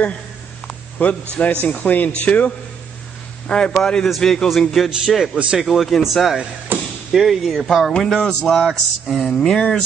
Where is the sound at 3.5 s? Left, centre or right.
Centre.